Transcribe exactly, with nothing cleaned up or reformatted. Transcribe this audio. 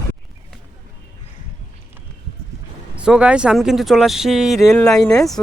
So guys, আমি কিন্তু চলে আসছি রেল লাইনে। সো।